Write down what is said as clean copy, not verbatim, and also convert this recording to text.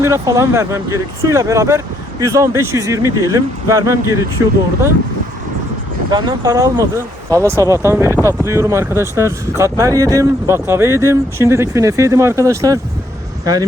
Lira falan vermem gerekiyor. Suyla beraber 115-120 diyelim vermem gerekiyordu orada. Benden para almadı. Valla sabahtan beri tatlı yiyorum arkadaşlar. Katmer yedim, baklava yedim. Şimdi de künefe yedim arkadaşlar. Yani.